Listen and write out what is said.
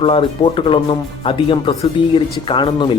റിപ്പോർട്ടുകളൊന്നും അധികം പ്രസിദ്ധീകരിച്ച് കാണുന്നുമില്ല.